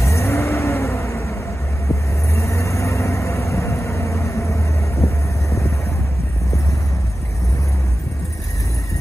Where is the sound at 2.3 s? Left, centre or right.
Left.